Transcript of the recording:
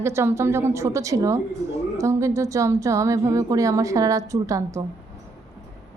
আগে চমচম যখন ছোট ছিল তখন কিন্তু চমচম এভাবে করে আমার সারা রাত চুল টানতো।